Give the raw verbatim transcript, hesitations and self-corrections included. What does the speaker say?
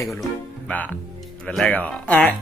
গ'লো। বা, বেলেগ আৰু।